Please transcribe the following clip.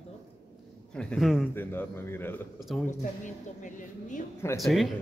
Está enorme, míralo. Está muy Pues también tómele el mío. ¿Sí?